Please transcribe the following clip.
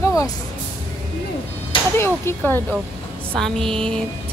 Gawas. Adi okay card oh. Summit.